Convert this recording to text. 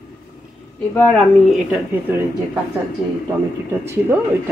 এবার আমি এটার ভেতরে যে কাঁচা যে টমেটোটা ছিল ওইটা।